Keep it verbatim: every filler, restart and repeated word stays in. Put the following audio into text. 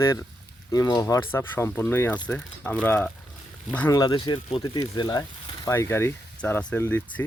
Imo WhatsApp সম্পূর্ণই আছে। আমরা বাংলাদেশের প্রতিটি জেলায় পাইকারি চারা সেল দিচ্ছি।